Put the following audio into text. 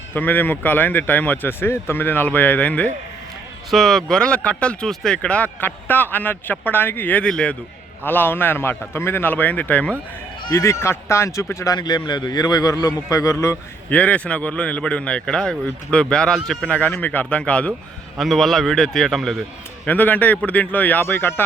9:45 అయింది టైం వచ్చేసి, 9:45 అయింది. సో గొర్రెల కట్టలు చూస్తే ఇక్కడ కట్ట అన్న చెప్పడానికి ఏది లేదు, అలా ఉన్నాయన్నమాట. 9:40 అయింది టైం. ఇది కట్ట అని చూపించడానికి ఏం లేదు. 20 గొర్రెలు, 30 గొర్రెలు, ఏరేసిన గొర్రెలు నిలబడి ఉన్నాయి ఇక్కడ. ఇప్పుడు బేరాలు చెప్పినా కానీ మీకు అర్థం కాదు, అందువల్ల వీడియో తీయటం లేదు. ఎందుకంటే ఇప్పుడు దీంట్లో 50 కట్ట.